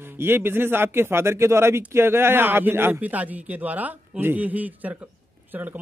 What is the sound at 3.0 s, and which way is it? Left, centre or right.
Speech, centre.